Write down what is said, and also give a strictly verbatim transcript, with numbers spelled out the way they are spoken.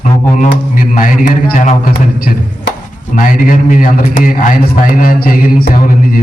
రూపంలో మీరు నాయుడు గారికి చాలా అవకాశాలు ఇచ్చారు. నాయుడు గారు మీ అందరికీ ఆయన స్థాయిలో ఆయన చేయగలిగిన సేవలన్నీ.